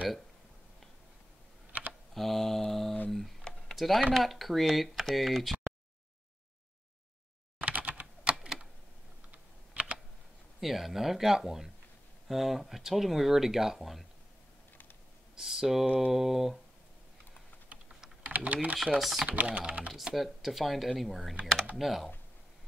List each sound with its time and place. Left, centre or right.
1.7 s computer keyboard: right
2.1 s mantra: centre
3.1 s a sound: centre
3.7 s speech: centre
7.6 s computer keyboard: right
8.4 s typing: centre
9.3 s typing: right
10.6 s speech: centre
15.3 s speech: centre
18.3 s speech: right
18.9 s speech: centre
19.2 s speech: right
20.2 s speech: centre